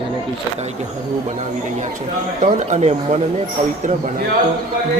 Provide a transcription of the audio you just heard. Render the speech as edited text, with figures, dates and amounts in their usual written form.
જેને કહી શકાય કે હળવું બનાવી રહ્યા છે. તન અને મનને પવિત્ર બનાવતો.